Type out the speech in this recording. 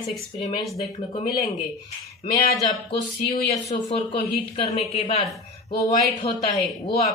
Experiments देखने को मिलेंगे। मैं आज आपको CuSO4 को हीट करने के बाद वो वाइट होता है वो।